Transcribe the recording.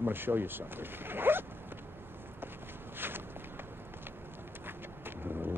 I'm going to show you something.